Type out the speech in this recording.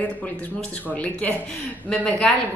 Του πολιτισμού στη σχολή και με μεγάλη μου